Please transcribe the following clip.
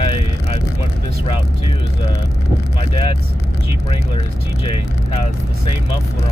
I went this route too is my dad's Jeep Wrangler, his TJ, has the same muffler.